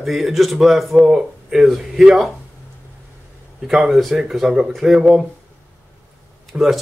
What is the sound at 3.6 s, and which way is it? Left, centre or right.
Speech, centre.